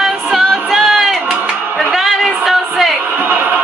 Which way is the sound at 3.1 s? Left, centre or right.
Right.